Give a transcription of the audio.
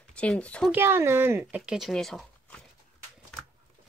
지금 소개하는 액괴 중에서.